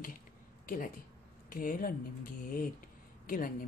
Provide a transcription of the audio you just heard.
Gel. Gel hadi. Gel annem gel. Gel annem.